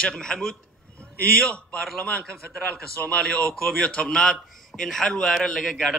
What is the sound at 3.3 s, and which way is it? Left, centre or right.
A man's voice, centre.